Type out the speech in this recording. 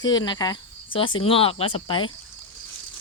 คืนนะคะสัวสิงอกว่าสไป